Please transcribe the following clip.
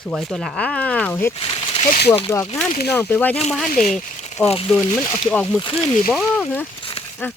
สวยตัวละอ้าวเฮ็ดปวกดอกงามพี่น้องไปว่ายังบ่ทันได้ออกดนมันสิออกมื้อคืนนี่บ่ฮะ อ่ะ